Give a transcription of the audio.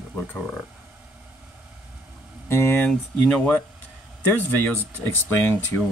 Little cover art. And you know what? There's videos explaining to you.